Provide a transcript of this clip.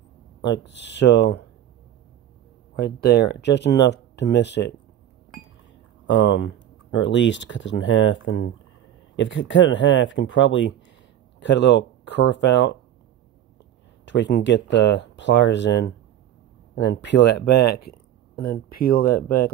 Like so. Right there. Just enough to miss it. Or at least cut this in half. And if you cut it in half, you can probably cut a little kerf out to where you can get the pliers in, and then peel that back, and then peel that back.